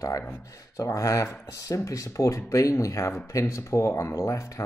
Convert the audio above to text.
Diagram. So I have a simply supported beam. We have a pin support on the left hand.